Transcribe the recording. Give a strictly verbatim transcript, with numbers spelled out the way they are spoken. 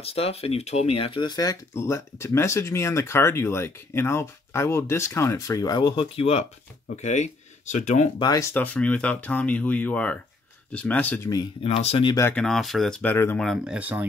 Stuff and you've told me after the fact, let, message me on the card you like, and I'll I will discount it for you. I will hook you up, okay? So don't buy stuff from me without telling me who you are. Just message me, and I'll send you back an offer that's better than what I'm selling.